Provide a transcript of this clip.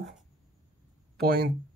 Point.